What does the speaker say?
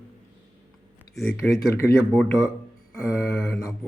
இது கிடைத்திருக்கிற போட்டோ நான்.